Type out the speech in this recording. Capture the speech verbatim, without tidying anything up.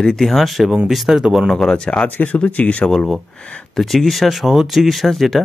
ইতিহাস এবং বিস্তারিত বর্ণনা করা আছে। আজকে শুধু চিকিৎসা বলবো। তো চিকিৎসা, সহজ চিকিৎসা যেটা।